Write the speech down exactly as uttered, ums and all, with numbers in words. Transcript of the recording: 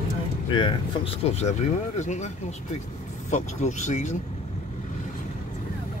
Yeah, foxgloves everywhere, isn't there? Must be foxglove season.